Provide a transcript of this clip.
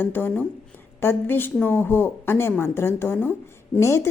తోనూ, తద్విష్ణోహో అనే మంత్రంతోనూ నేతి.